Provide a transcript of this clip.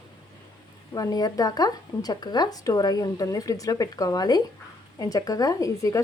1 year దాకా చక్కగా store అయ్యి ఉంటుంది. ఫ్రిడ్జ్లో పెట్టుకోవాలి. చక్కగా ఈజీగా.